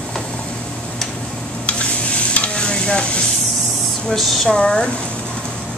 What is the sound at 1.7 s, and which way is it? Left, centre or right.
Stir, left.